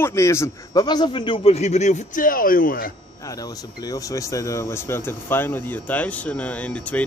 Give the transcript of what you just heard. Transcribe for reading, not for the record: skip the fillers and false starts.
Mensen, wat was dat voor een doelpunt, Gibril? Vertel, jongen. Ja, dat was een play-offs wedstrijd. We speelden tegen Feyenoord hier thuis. En in de tweede